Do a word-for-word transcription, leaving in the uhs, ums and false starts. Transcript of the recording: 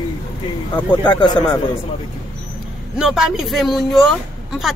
An kontak ansanm avè yo? Non, pami ven moun yo, m pa.